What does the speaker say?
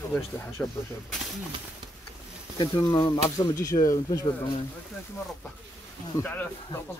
باش تاعها شابه شابه. كنت معفصه ما تجيش، ما تبانش بابا. كيما الربطه. تاع.